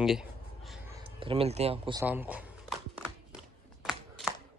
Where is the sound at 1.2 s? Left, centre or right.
Centre.